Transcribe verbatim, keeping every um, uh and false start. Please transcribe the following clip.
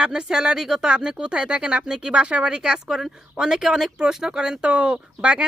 আপনার স্যালারি কত, আপনি কোথায় থাকেন, আপনি কি বাসা বাড়ি কাজ করেন, অনেকে অনেক প্রশ্ন করেন। তো বাগান।